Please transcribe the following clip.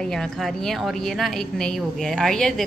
यहाँ खा रही हैं और ये ना एक नई हो गया है। आर्या।